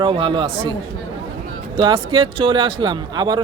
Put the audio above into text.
ভালো আছি। তো আজকে চলে আসলাম আবারও।